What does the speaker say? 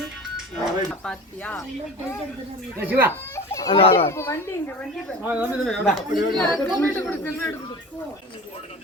பாத்தியா? சிவா. வண்டி இங்க வண்டி.